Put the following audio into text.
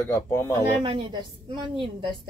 Ga pomalo. Najmanje 10, ma nije 10.